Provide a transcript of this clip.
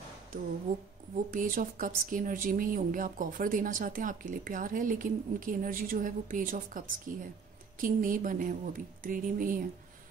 तो वो page of cups की एनर्जी में ही होंगे। आपको ऑफर देना चाहते हैं, आपके लिए प्यार है, लेकिन उनकी एनर्जी जो है वो page of cups की है। किंग नहीं बने हैं वो, अभी 3D में ही है।